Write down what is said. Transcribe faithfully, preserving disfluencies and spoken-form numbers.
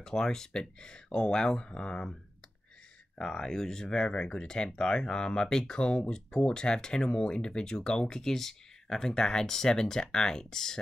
Close, but oh well. Um, uh, it was a very, very good attempt, though. Um, my big call was Port to have ten or more individual goal kickers. I think they had seven to eight.